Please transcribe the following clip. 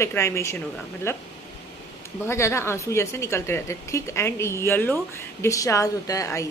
लैक्राइमेशन होगा, मतलब बहुत ज़्यादा आंसू जैसे निकलते रहते हैं। Thick and yellow discharge होता है आई।